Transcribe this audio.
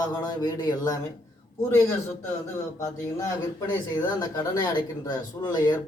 வாகனம், வீடு எல்லாமே பூர்வீக சொத்தை வந்து பார்த்திங்கன்னா விற்பனை செய்து அந்த கடனை அடைக்கின்ற சூழ்நிலை.